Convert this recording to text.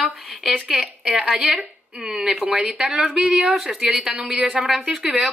Es que ayer me pongo a editar los vídeos, estoy editando un vídeo de San Francisco y veo